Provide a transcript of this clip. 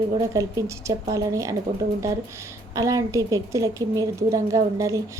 కూడా కల్పించి చెప్పాలని అనుకుంటూ ఉంటారు. అలాంటి వ్యక్తులకి మీరు దూరంగా ఉండాలి.